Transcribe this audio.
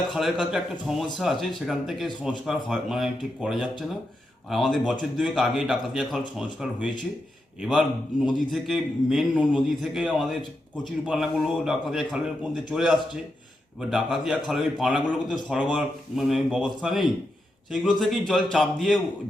খালের কাছে একটা সমস্যা আছে, সেখান থেকে সংস্কার হয় মানে ঠিক করা যাচ্ছে না। আর আমাদের বছর দুয়েক আগে ডাকাতিয়া খাল সংস্কার হয়েছে। এবার নদী থেকে, মেন নদী থেকে আমাদের কচুরিপানাগুলো ডাকাতিয়া খালের মধ্যে চলে আসছে। এবার ডাকাতিয়া খালের ওই পানাগুলোকে তো সরাবার মানে ব্যবস্থা নেই, সেইগুলো থেকেই জল চাপ দিয়ে।